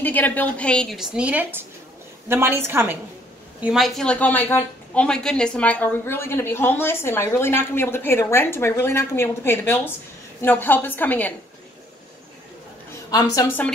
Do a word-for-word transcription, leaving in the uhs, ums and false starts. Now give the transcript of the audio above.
To get a bill paid, you just need it. The money's coming. You might feel like, oh my God, oh my goodness, am I, are we really gonna be homeless? Am I really not gonna be able to pay the rent? Am I really not gonna be able to pay the bills? Nope, help is coming in. Um, some, somebody